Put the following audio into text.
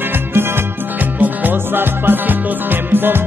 En pompos zapatitos, en.